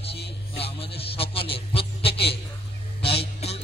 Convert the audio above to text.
বা আমাদের সকলের প্রত্যেকের দায়িত্ব।